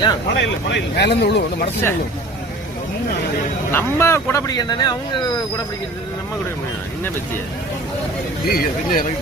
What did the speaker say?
மேல இருந்து விழுவும், அந்த மரத்துல விழுவும். நம்ம கூட பிடிக்கிறதானே, அவங்க கூட பிடிக்கிறது, நம்ம கூட பிடிக்கணும். என்ன பத்தி? ஏய், கொஞ்சம்.